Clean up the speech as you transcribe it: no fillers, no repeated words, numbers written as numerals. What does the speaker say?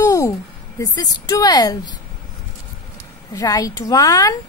2. This is 12. Write 1.